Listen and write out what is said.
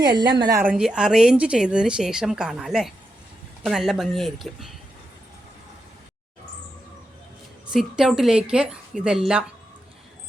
എല്ലാം നല്ല അറേഞ്ച് ചെയ്തതിന് ശേഷം കാണാം അല്ലേ? അപ്പോൾ നല്ല ഭംഗിയായിരിക്കും. സിറ്റ് ഔട്ടിലേക്ക് ഇതെല്ലാം.